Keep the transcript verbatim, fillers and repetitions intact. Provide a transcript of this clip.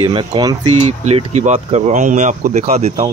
मैं कौन सी प्लेट की बात कर रहा हूँ मैं आपको दिखा देता हूँ।